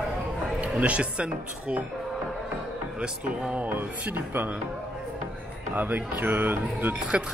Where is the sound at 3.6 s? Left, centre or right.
Right.